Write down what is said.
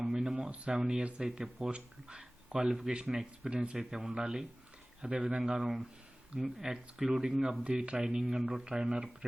Minimum 7 years అయితే post qualification experience అయితే ఉండాలి. అదేవిధంగా excluding of the training and trainer.